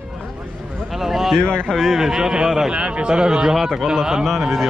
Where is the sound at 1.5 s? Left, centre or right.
Left.